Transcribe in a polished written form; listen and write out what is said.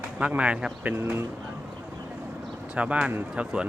มากมายครับเป็น ชาวบ้านชาวสวน